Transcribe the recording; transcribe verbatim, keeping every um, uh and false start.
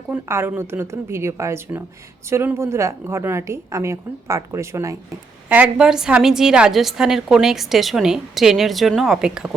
আরও নতুন নতুন ভিডিও পাওয়ার জন্য। চলুন বন্ধুরা, ঘটনাটি আমি এখন পাঠ করে শোনাই। একবার স্বামীজি রাজস্থানের কোন এক স্টেশনে ট্রেনের জন্য অপেক্ষা।